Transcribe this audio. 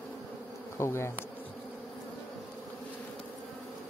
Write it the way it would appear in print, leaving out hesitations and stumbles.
Khô ga.